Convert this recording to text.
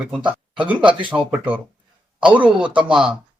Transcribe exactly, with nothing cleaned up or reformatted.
ಅಂತ ಹಗಲು ರಾತ್ರಿ ಶ್ರಮಪಟ್ಟವರು. ಅವರು ತಮ್ಮ.